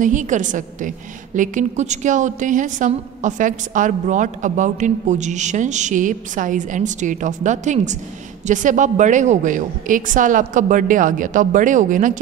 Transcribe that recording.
नहीं कर सकते, लेकिन कुछ क्या होते हैं, some effects are brought about in position, shape, size and state of the things. जैसे अब आप बड़े हो गए हो, एक साल आपका बर्थडे आ गया तो आप बड़े हो गए ना।